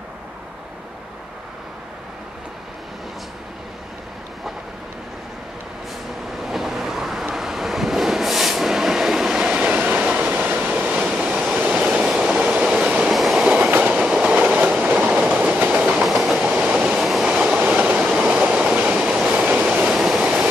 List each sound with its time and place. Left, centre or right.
6.4 s vehicle: centre
11.5 s train: centre
11.8 s train: centre
13.1 s train: centre
13.5 s train: centre
16.0 s train: centre
16.4 s train: centre
17.9 s train: centre
19.8 s train: centre